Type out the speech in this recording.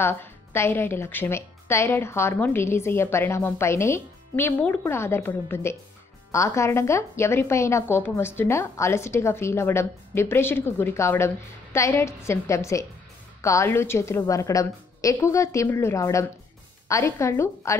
Thyroid లక్షణమే. Thyroid hormone release అయ్యే పరిణామంపైనే మీ mood కూడా ఆధారపడి ఉంటుంది. ఆ కారణంగా ఎవరిపై అయినా కోపం వస్తున్నా అలసటగా ఫీల్ అవ్వడం, డిప్రెషన్కు గురి కావడం థైరాయిడ్ సిమ్టమ్సే. కాళ్ళు చేతులు వనకడం, ఎక్కువగా తిమ్మిర్లు రావడం, అరికాళ్ళు.